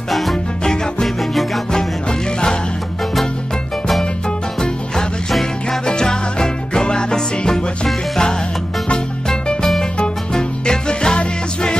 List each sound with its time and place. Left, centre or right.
0.1 s music: centre
5.3 s music: centre